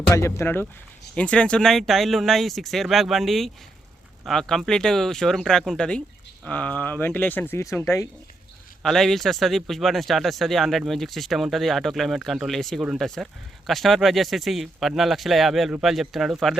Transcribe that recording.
రూపాయలు చెప్తున్నాడు. ఇన్సూరెన్స్ ఉన్నాయి, టైర్లు ఉన్నాయి, 6 ఎయిర్ బ్యాగ్ బండి, complete showroom track ఉంటుంది, వెంటిలేషన్ సీట్స్ ఉంటాయి, అలాయ్ వీల్స్ వస్తుంది, push button start వస్తుంది, Android music system ఉంటుంది, auto climate control AC కూడా ఉంటుంది sir. Customer price వచ్చేసి 14,50,000 రూపాయలు చెప్తున్నాడు. ఫర్దర్.